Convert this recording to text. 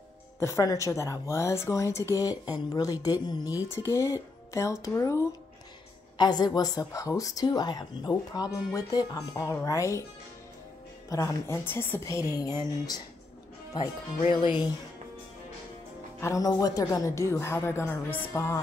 The furniture that I was going to get and really didn't need to get fell through as it was supposed to. I have no problem with it. I'm all right. But I'm anticipating and like really, I don't know what they're going to do, how they're going to respond.